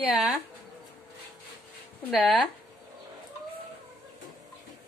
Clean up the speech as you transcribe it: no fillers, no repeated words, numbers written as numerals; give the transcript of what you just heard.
Ya. Udah.